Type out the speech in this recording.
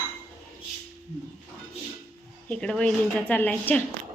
इकडं वहिनींचा चाललाय चहा.